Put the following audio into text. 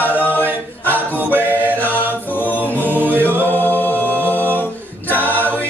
Alowe, akubwera mfumuyo. Nthawi.